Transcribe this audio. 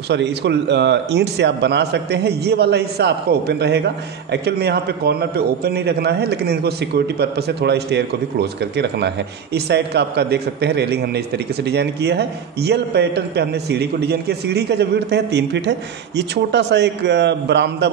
Sorry इसको ईंट से आप बना सकते हैं। ये वाला हिस्सा आपका ओपन रहेगा। एक्चुअल में यहाँ पे कॉर्नर पे ओपन नहीं रखना है, लेकिन इनको सिक्योरिटी पर्पज से थोड़ा स्टेयर को भी क्लोज करके रखना है। इस साइड का आपका देख सकते हैं रेलिंग हमने इस तरीके से डिजाइन किया है। यल पैटर्न पे हमने सीढ़ी को डिजाइन किया। सीढ़ी का जो विड्थ है 3 फीट है। ये छोटा सा एक बरामदा।